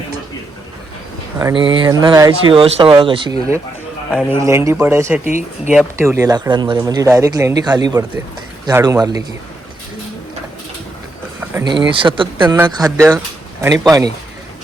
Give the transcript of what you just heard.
आणि ह्यांना राहायची व्यवस्था बघा कशी केली. आणि लेंडी पडायसाठी गॅप ठेवली आहे लाकडांमध्ये, म्हणजे डायरेक्ट लेंडी खाली पडते झाडू मारली की. आणि सतत त्यांना खाद्य आणि पाणी.